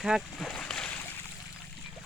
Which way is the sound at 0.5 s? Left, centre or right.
Centre.